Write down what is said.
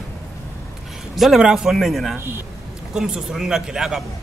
Dɔ le bara fɔ ne ɲɛna ko muso sɔrɔni ka gɛlɛya ka bon.